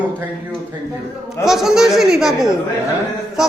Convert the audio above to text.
Thank you, thank you. পছন্দ হয়েছে নি বাবু?